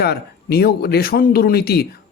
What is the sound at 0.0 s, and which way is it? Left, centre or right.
Speech, left.